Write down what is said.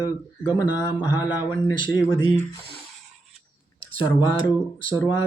गमना महालावण्य शेवधी.